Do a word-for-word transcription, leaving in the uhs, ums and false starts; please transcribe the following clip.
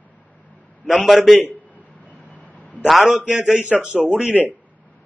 Number બે, ધારો ત્યાં જઈ શકશો ઉડીને.